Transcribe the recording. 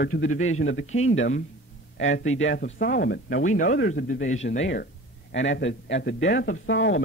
To the division of the kingdom at the death of Solomon. Now we know there's a division there. And at the death of Solomon,